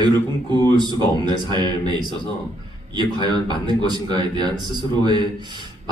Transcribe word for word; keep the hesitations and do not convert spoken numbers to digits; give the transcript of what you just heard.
자유를 꿈꿀 수가 없는 삶에 있어서 이게 과연 맞는 것인가에 대한 스스로의.